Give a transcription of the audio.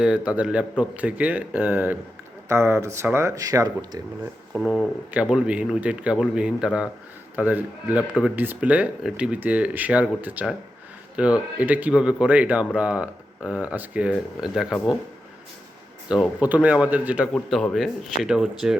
তাদের ল্যাপটপ থেকে তার ছাড়া শেয়ার করতে, মানে কোনো কেবলবিহীন, উইদাউট কেবলবিহীন তারা তাদের ল্যাপটপের ডিসপ্লে টিভিতে শেয়ার করতে চায়। তো এটা কিভাবে করে এটা আমরা আজকে দেখাবো। তো প্রথমে আমাদের যেটা করতে হবে সেটা হচ্ছে,